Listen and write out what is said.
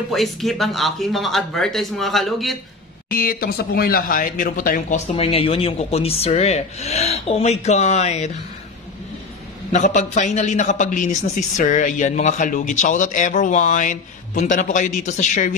Po skip ang aking mga advertise, mga kalugit. Kamusta po ngayon lahat? Meron po tayong customer ngayon, yung kuko ni Sir. Oh my God. Finally nakapaglinis na si Sir. Ayan, mga kalugit. Shout out everyone. Punta na po kayo dito sa Sherwin.